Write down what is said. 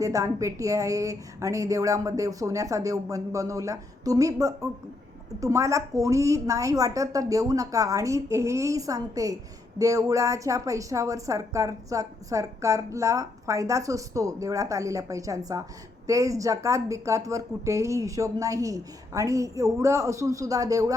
दानपेटी आहे आणि देवळामध्ये सोन्याचा देव बनवला. तुम्हाला कोणी नाही वाटत तर देऊ नका. आणि हेही सांगते, देवळाच्या पैशावर सरकारला फायदाच असतो देवळात आलेल्या पैशांचा. ते जकात बिकातवर कुठेही हिशोब नाही. आणि एवढं असूनसुद्धा देवळा.